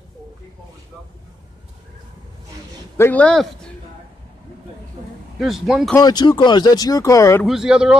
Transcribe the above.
They left. There's one car, two cars. That's your car. Who's the other